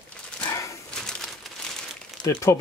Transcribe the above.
They'd probably